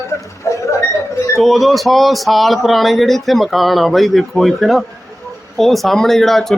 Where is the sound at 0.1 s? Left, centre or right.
Left.